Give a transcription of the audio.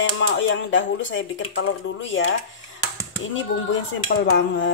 Mau yang dahulu saya bikin telur dulu ya. Ini bumbu yang simple banget.